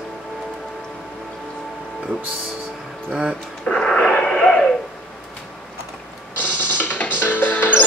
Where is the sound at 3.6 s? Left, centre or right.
Centre.